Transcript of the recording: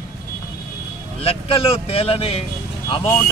లెక్కలు తేలని అమౌంట్.